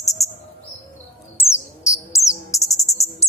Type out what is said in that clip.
(no speech)